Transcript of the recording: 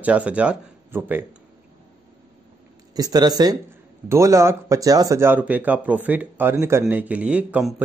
50,000 रुपये। इस तरह से 2,50,000 रुपये का प्रॉफिट अर्न करने के लिए कंपनी।